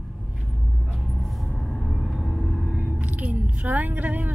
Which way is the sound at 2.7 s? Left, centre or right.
Right.